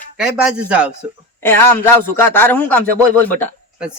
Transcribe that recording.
કઈ બાજુ જાવ છો? એ આમ જાવ છું. કા તારે શું કામ છે? બોલ બોલ બટા. પણ.